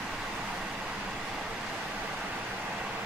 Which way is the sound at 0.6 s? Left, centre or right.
Centre.